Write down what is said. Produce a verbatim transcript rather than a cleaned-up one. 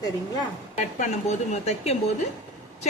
சரிங்களா? கட் பண்ணும்போது, தைக்கும் போது.